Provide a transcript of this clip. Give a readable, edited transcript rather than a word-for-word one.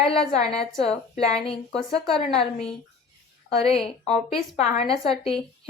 जाण्याचं प्लॅनिंग कसं करणार मी? अरे, ऑफिस पाहण्यासाठी.